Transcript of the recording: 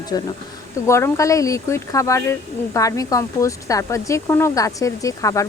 জন্য। তো গরমকালে লিকুইড খাবার, ভার্মি কম্পোস্ট, তারপর যে কোনো গাছের যে খাবার।